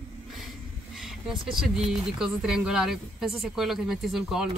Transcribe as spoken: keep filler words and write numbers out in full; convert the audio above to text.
È una specie di, di cosa triangolare, penso sia quello che metti sul collo.